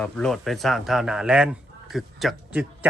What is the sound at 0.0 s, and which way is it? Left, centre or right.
Speech, centre.